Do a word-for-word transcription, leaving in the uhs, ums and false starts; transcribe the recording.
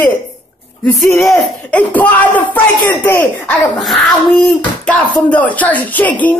This. You see this? It's part of the Franken thing. I got from Halloween, got from the Church of Chicken.